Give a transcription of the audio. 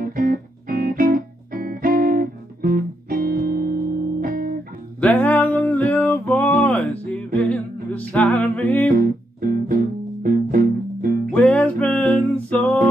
There's a little voice even beside of me, whispering so.